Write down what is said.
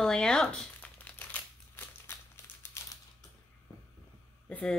Pulling out. This